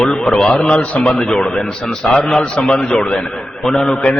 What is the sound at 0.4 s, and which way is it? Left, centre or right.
A man's voice, left.